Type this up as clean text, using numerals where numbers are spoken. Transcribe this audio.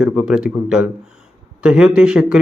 रुपये प्रति क्विंटल. तर हे होते शेतकरी.